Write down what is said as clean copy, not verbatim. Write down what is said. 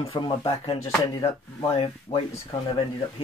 From my back and just ended up, my weight has kind of ended up here.